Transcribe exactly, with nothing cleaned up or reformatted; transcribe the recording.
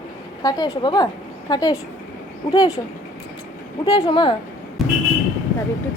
খাটে এসো বাবা, খাটে এসো, উঠে এসো, উঠে এসো মা। আমি একটু।